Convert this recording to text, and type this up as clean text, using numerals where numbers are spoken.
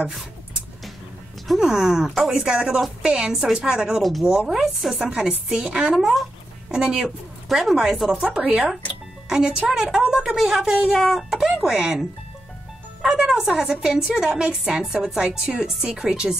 Oh, he's got like a little fin, so he's probably like a little walrus or some kind of sea animal. And then you grab him by his little flipper here, and you turn it. Oh, look, and we have a penguin. Oh, that also has a fin too. That makes sense. So it's like two sea creatures.